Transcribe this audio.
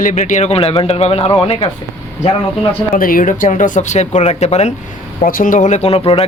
Celebrity এরকম lavender পাবেন, আরও অনেক আছে। যারা নতুন আছেন আমাদের ইউটিউব চ্যানেলটাও সাবস্ক্রাইব করে রাখতে পারেন। পছন্দ হলে কোনো প্রোডাক্ট।